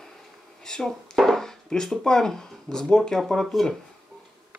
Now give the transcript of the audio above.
Все. Приступаем к сборке аппаратуры.